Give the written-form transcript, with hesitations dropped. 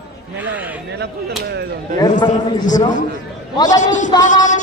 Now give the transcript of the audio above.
మొదటి స్థానానికి.